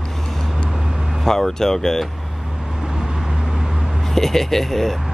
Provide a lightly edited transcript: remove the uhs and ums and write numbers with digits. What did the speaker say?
Power tailgate. Yeah.